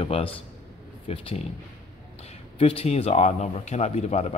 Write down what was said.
Give us 15. 15 is an odd number, cannot be divided by